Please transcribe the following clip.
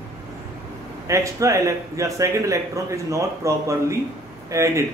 Extra या second electron is not properly added.